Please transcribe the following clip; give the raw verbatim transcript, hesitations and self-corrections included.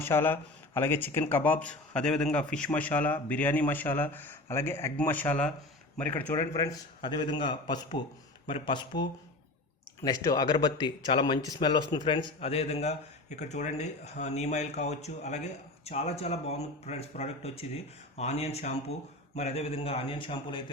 మసాలా, అలాగే chicken kebabs, అదేవిధంగా fish masala, biryani masala, అలాగే ఎగ్ మసాలా. మరి ఇక్కడ చూడండి ఫ్రెండ్స్, అదేవిధంగా పసుపు, మరి పసుపు, నెక్స్ట్ అగరబత్తి, చాలా మంచి స్మెల్ వస్తుంది ఫ్రెండ్స్. అదేవిధంగా ఇక్కడ చూడండి, నీమ్ ఆయిల్ కావచ్చు, అలాగే చాలా చాలా బాగుంది ఫ్రెండ్స్ ప్రోడక్ట్ వచ్చింది. ఆనియన్ షాంపూ, మరి అదేవిధంగా ఆనియన్ షాంపూలు అయితే.